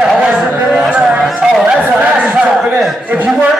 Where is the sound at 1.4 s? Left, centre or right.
Centre.